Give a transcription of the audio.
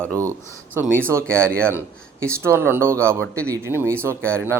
So మీసోకారియన్ హిస్టోన్లు ఉండవు కాబట్టి వీటిని మీసోకారియన్.